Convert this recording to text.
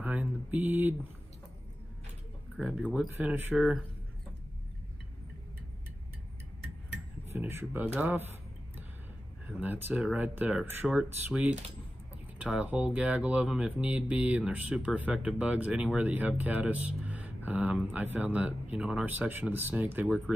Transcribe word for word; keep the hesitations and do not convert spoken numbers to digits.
Behind the bead, grab your whip finisher and finish your bug off. And that's it right there. Short, sweet. You can tie a whole gaggle of them if need be, and they're super effective bugs anywhere that you have caddis. Um, I found that, you know, in our section of the snake, they work really